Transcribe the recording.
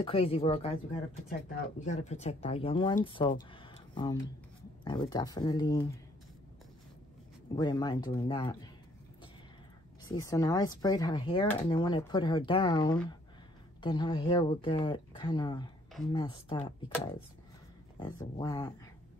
A crazy world, guys. We gotta protect our young ones. So I would definitely wouldn't mind doing that. See, so now I sprayed her hair, and then when I put her down, then her hair will get kind of messed up because it's wet.